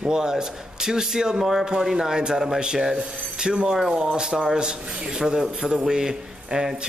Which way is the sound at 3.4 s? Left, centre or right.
Right.